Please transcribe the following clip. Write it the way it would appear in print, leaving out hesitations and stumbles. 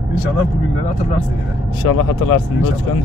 İnşallah bugünleri hatırlarsın yine. İnşallah hatırlarsın. İnşallah. Özkan.